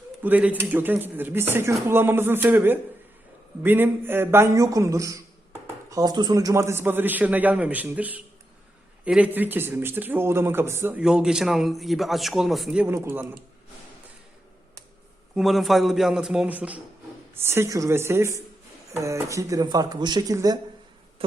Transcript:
Bu da elektrik yokken kilitlidir. Biz secure kullanmamızın sebebi ben yokumdur. Hafta sonu cumartesi pazar iş yerine gelmemişimdir. Elektrik kesilmiştir ve odamın kapısı yol geçen an gibi açık olmasın diye bunu kullandım. Umarım faydalı bir anlatım olmuştur. Secure ve safe kilitlerin farkı bu şekilde.